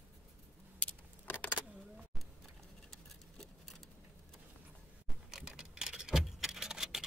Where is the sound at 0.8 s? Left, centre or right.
Left.